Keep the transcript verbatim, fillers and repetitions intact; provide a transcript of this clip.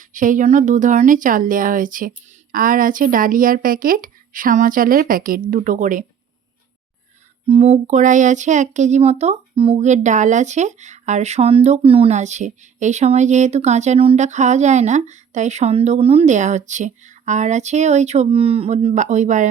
সেই জন্য দু ধরনের চাল দেওয়া হয়েছে। আর আছে ডালিয়ার প্যাকেট, সামা চালের প্যাকেট দুটো করে। মুগ কড়াই আছে এক কেজি মতো, মুগের ডাল আছে, আর সন্দক নুন আছে। এই সময় যেহেতু কাঁচা নুনটা খাওয়া যায় না, তাই সন্দক নুন দেওয়া হচ্ছে। আর আছে ওই ওই।